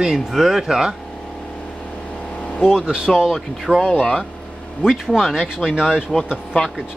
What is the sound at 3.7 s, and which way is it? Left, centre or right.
Speech, centre.